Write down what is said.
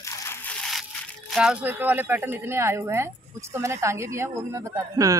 राव 100 रुपये वाले पैटर्न इतने आए हुए हैं, कुछ तो मैंने टांगे भी हैं, वो भी मैं बता दूंगी।